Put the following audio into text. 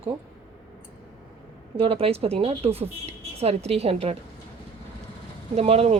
இருக்கும். இதோட ப்ரைஸ் பார்த்தீங்கன்னா 250, சாரி, 300. இந்த மாடல் உங்களுக்கு.